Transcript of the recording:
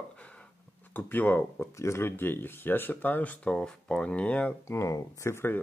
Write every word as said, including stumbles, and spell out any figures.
Купила вот из людей их, я считаю, что вполне, ну, цифры.